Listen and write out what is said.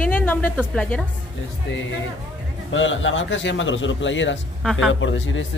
¿Tienen nombre tus playeras? Bueno, la marca se llama Grosero Playeras, pero por decir, este